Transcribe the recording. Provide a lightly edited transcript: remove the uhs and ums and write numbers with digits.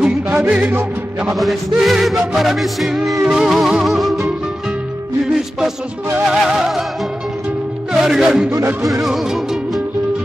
Un camino llamado destino para mí sin luz, y mis pasos van cargando una cruz.